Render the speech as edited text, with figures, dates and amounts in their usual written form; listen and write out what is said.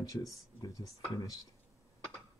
They just finished.